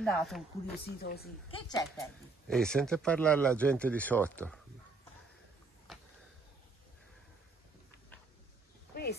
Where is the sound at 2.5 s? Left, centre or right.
Centre.